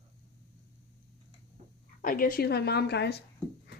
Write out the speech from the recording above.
I guess she's my mom, guys.